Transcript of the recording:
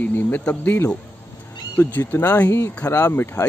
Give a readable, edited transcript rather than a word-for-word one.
चीनी में तब्दील हो। तो जितना ही ख़राब मिठाई।